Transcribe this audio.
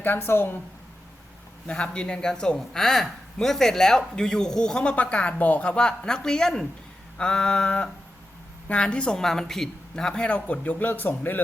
การส่ง นะครับยืนยันการส่งเมื่อเสร็จแล้วอยู่ๆครูเขามาประกาศบอกครับว่านักเรียน งานที่ส่งมามันผิดนะครับ ให้เรากดยกเลิกส่งได้เลย